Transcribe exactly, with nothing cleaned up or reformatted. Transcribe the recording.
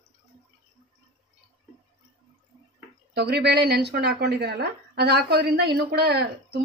ತೊಗರಿಬೇಳೆ ನೆನೆಸ್ಕೊಂಡು ಹಾಕೊಂಡಿದ್ದೀನಲ್ಲ, ಅದು ಹಾಕೋದ್ರಿಂದ ಇನ್ನೂ ಕೂಡ ತುಂಬ.